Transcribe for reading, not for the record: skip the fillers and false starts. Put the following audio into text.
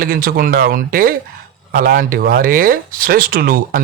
కలిగించకుండా ఉంటే అలాంటి వారే శ్రేష్ఠులు అని.